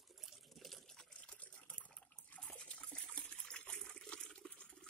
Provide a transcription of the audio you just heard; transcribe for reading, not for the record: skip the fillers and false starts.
(no speech)